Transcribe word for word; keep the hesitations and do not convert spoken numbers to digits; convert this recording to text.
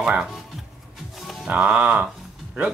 Vào. Đó. Rất.